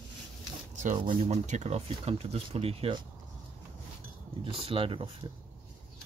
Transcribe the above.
So when you want to take it off, you come to this pulley here. You just slide it off here.